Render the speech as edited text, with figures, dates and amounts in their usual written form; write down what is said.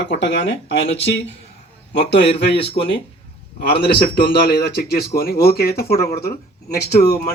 కొట్టగానే ఆయన వచ్చి మొత్తం వెరిఫై చేసుకొని 600 SFT ఉందా లేదా చెక్ చేసుకొని ఓకే అయితే ఫోటో కొడతారు. నెక్స్ట్.